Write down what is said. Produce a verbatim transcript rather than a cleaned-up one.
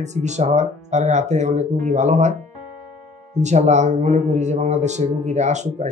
চিকিৎসা হয়, স্যারের হাতে অনেক রুগী ভালো হয়। ইনশাল্লাহ আমি মনে করি যে বাংলাদেশের রুগীরা আসুক।